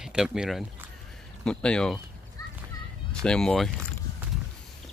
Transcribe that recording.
Kämp Miren. Mutta joo. Se on moi.